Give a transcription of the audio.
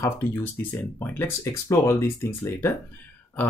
How to use this endpoint. Let's explore all these things later.